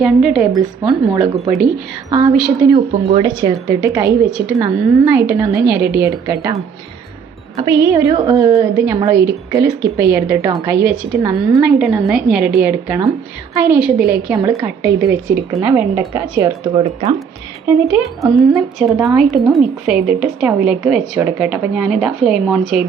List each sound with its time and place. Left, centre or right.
0.0 s a woman's voice: centre
2.0 s a woman's voice: right
2.3 s a woman's voice: centre
2.6 s a woman's voice: centre